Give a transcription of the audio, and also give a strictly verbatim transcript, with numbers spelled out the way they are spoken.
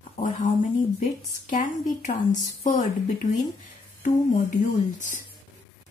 or how many bits can be transferred between two modules.